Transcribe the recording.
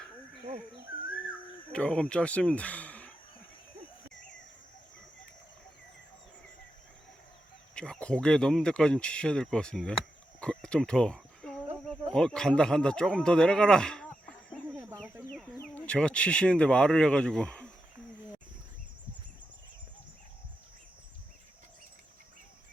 조금 짧습니다. 저 고개 넘는 데까지는 치셔야 될 것 같은데. 좀 더. 간다, 간다. 조금 더 내려가라. 제가 치시는데 말을 해가지고.